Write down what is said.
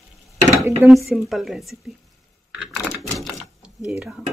एकदम simple recipe. ये रहा।